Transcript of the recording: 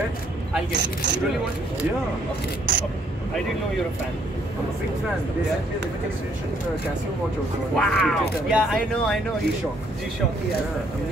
I'll get you. You really want it? Yeah. Okay. I didn't know you're a fan. I'm a big fan. They sent me a limited edition Casio watch also. Wow. Yeah, I know. G-Shock. G-Shock, yeah. Yeah.